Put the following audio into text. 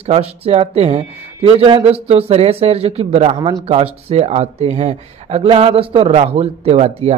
Cast से आते हैं? तो ये जो है दोस्तों श्रेयस अय्यर जो कि ब्राह्मण कास्ट से आते हैं। अगला है दोस्तों राहुल तेवातिया।